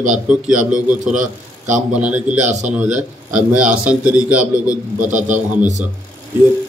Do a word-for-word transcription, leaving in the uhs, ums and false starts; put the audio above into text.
बात को कि आप लोगों को थोड़ा काम बनाने के लिए आसान हो जाए। और मैं आसान तरीका आप लोगों को बताता हूँ हमेशा। ये।